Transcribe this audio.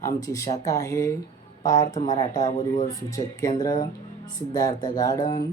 आमची शाखा आहे पार्थ मराठा वधूवर सूचक केंद्र, सिद्धार्थ गार्डन.